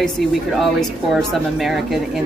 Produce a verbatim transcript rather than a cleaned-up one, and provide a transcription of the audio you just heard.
We could always pour some American in.